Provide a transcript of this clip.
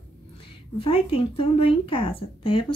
Vai tentando aí em casa, até